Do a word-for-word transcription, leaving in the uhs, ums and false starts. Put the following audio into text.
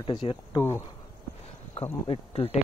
It is yet to come. It will take.